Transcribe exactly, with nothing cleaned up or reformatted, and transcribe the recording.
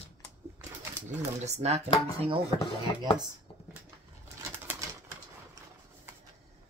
Jeez, I'm just knocking everything over today, I guess.